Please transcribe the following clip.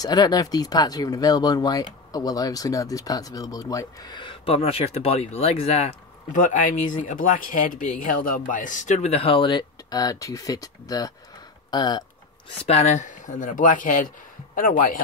I don't know if these parts are even available in white. Oh, well, I obviously know this part's available in white, but I'm not sure if the body of the legs are. But I'm using a black head being held on by a stud with a hole in it to fit the spanner, and then a black head and a white